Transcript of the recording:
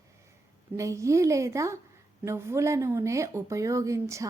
నెయ్యి లేదా నువ్వుల నూనె ఉపయోగించాలి.